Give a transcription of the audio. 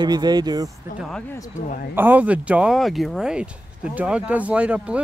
Maybe they do. The dog has blue eyes. Oh, the dog, you're right. The dog does light up blue.